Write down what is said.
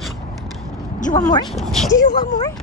Do you want more? Do you want more?